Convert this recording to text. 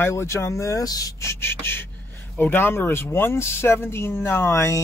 Mileage on this. Odometer is 179.